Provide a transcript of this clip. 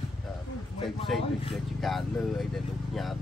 ផ្សេងផ្សេងដូចជាការលើអីដែលលោកផ្ញើ។